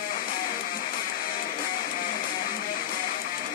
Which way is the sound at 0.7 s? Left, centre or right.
Left.